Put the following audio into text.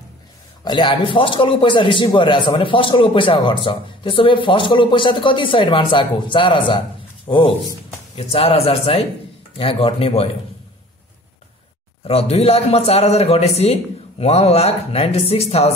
अहिले हामी फर्स्ट कलको पैसा रिसिभ गरिरहेछ भने फर्स्ट कलको पैसा घट्छ। त्यसो भए फर्स्ट कलको पैसा त कति छ एडभान्स आएको? 4000 हो। यो 4000 चाहिँ यहाँ घट्ने भयो र 2 लाखमा 4000 घटेपछि 1,96,000।